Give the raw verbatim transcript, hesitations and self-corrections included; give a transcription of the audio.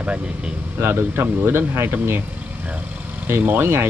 Ba giờ chiều là được trăm rưỡi đến hai trăm ngàn. Dạ. Thì mỗi ngày.